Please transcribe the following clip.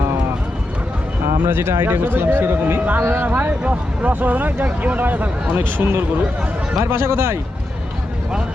আমরা যেটা আইডিয়া করছিলাম সেরকমই। অনেক সুন্দর গরু। ভাইয়ের বাসা কোথায়?